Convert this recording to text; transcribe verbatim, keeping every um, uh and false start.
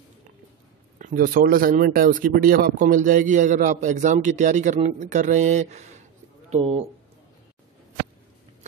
जो solved assignment है उसकी P D F आपको मिल जाएगी। अगर आप एग्ज़ाम की तैयारी कर कर रहे हैं तो।